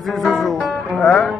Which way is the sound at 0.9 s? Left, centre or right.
Centre.